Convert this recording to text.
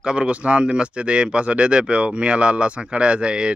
قبرستان دی مسجد ہے، ایں پاسے ݙیہدے پئے ہو، میاں لال اساں کھڑے سے، اے۔